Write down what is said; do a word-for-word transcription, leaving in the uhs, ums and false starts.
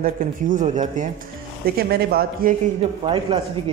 अंदर कंफ्यूज हो जाते हैं। देखिए, मैंने बात की है कि जो फाइव क्लासिफिकेशन।